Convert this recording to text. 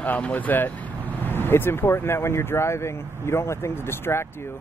Was that it's important that when you're driving, you don't let things distract you.